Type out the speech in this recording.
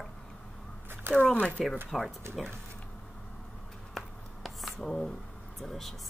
They're all my favorite parts, but yeah. So delicious.